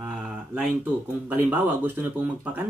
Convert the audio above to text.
Line 2. Kung halimbawa gusto niyo pong magpakanta,